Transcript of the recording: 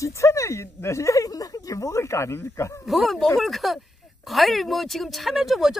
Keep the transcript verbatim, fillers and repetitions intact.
지천에 널려 있는 게 먹을 거 아닙니까? 뭐 먹을 거 과일 뭐 지금 참외 좀 어쩌.